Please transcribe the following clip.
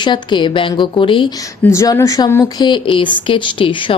বিষাদকে ব্যঙ্গ করেই জনসম্মুখে এই স্কেচটি।